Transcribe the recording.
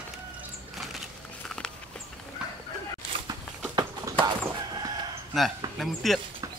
ណែណែមួយទៀត។